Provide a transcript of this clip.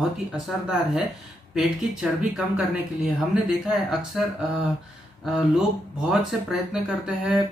बहुत ही असरदार है पेट की चर्बी कम करने के लिए। हमने देखा है अक्सर लोग बहुत से प्रयत्न करते हैं।